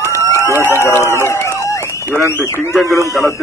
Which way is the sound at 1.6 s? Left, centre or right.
Left.